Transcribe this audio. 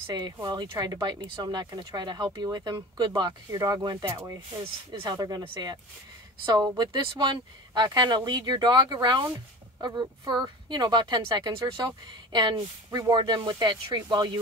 Say, well, he tried to bite me, so I'm not going to try to help you with him. Good luck. Your dog went that way, is how they're going to say it. So with this one, kind of lead your dog around for, you know, about 10 seconds or so, and reward them with that treat while you